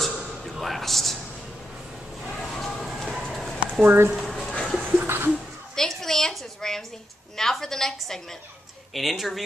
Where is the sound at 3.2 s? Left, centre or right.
Centre.